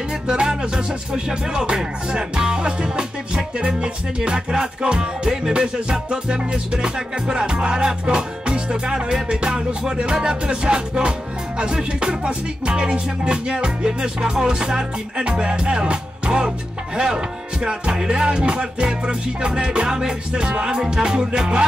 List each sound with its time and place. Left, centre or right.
0.3 s music: right